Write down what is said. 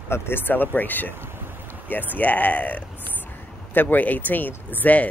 Of this celebration. Yes, yes. February 18th, Zed.